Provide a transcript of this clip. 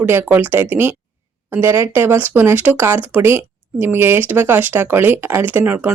ಪುಡಿ ಹಾಕ್ಕೊಳ್ತಾ ಇದ್ದೀನಿ. 1-2 ಟೇಬಲ್ ಸ್ಪೂನಷ್ಟು ಖಾರದ ಪುಡಿ, ನಿಮಗೆ ಎಷ್ಟು ಬೇಕೋ ಅಷ್ಟು ಹಾಕ್ಕೊಳ್ಳಿ, ಅಳತೆ ನೋಡ್ಕೊಂಡು.